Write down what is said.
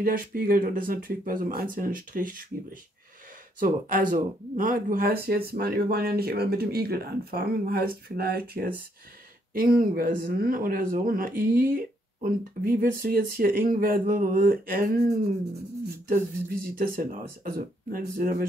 Widerspiegelt und das ist natürlich bei so einem einzelnen Strich schwierig. So, also, na, du heißt jetzt mal, wir wollen ja nicht immer mit dem Igel anfangen, du heißt vielleicht jetzt Ingwersen oder so, ne, I, und wie willst du jetzt hier Ingwer, N, das, wie sieht das denn aus? Also, ne, das ist aber